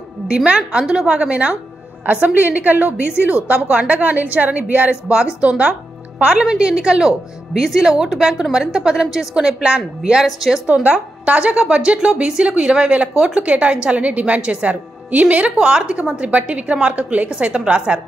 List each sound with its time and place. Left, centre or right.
0.3 s a woman's voice: right
5.0 s a woman's voice: centre
10.2 s a woman's voice: centre
10.7 s a woman's voice: right
15.6 s a woman's voice: centre